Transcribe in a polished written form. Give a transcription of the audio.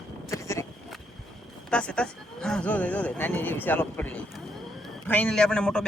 જરી જરી તાસે તાસે. હા, જો દે, જો દે, નાની જેવી છે. હાલો, પકડી લઈ. ફાઇનલી આપણે મોટો.